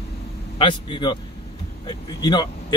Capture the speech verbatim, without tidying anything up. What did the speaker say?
I, you know, you know.